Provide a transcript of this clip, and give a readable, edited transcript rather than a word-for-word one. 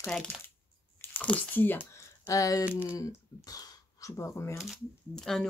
Voilà, qui croustille. Je sais pas combien, 1